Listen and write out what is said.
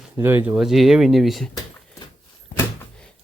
જોઈ જો, હજી એવી ને એવી છે.